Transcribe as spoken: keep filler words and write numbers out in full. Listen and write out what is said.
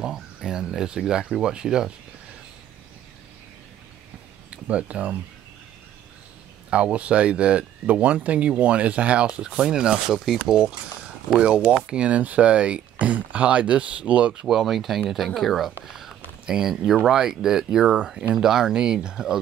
Long, and it's exactly what she does. But um, I will say that the one thing you want is a house that's clean enough so people will walk in and say, hi, this looks well maintained and taken Uh-huh. care of. And you're right that you're in dire need of